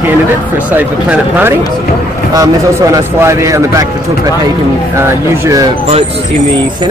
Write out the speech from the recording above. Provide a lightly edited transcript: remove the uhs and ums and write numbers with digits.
Candidate for a Save the Planet Party. There's also a nice flyer there on the back that talks about how you can use your votes in the Senate.